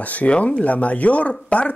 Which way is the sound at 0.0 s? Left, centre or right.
Left.